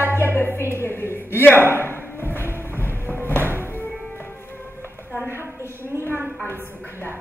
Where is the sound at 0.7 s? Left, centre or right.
Left.